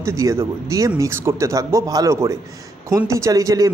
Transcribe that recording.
দিয়ে দেবো, দিয়ে মিক্স করতে থাকবো ভালো করে, খুন্তি চালিয়ে চালিয়ে।